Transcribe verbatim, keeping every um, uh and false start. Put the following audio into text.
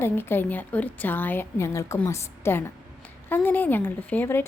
ഇറങ്ങിക്കഴിഞ്ഞാൽ ഒരു ചായ ഞങ്ങൾക്ക് മസ്റ്റാണ്. അങ്ങനെ ഞങ്ങളുടെ ഫേവറേറ്റ്.